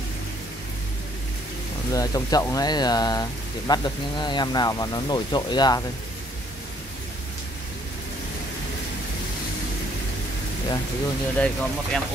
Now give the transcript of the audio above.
Giờ trong chậu này là chỉ bắt được những em nào mà nó nổi trội ra thôi. Ví dụ như đây có một em.